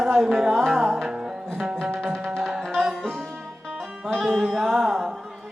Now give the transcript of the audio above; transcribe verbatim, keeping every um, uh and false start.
વીરા, માટે વીરા.